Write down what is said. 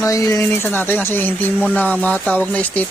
Na nilinisan natin kasi hindi mo na matawag na state.